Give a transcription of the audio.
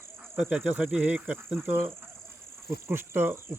तर त्याच्यासाठी हे एक अत्यंत उत्कृष्ट.